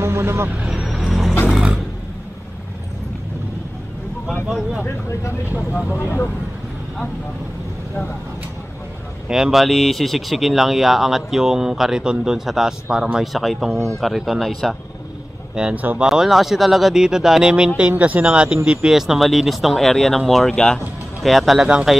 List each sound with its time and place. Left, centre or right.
0.0 s vehicle: right
0.6 s vehicle: centre
1.0 s a sound: centre
1.5 s vehicle: centre
4.5 s speech: centre
5.9 s speech: left
9.3 s speech: centre
13.3 s speech: centre
15.7 s speech: right
16.0 s speech: centre
18.9 s speech: centre
21.2 s speech: centre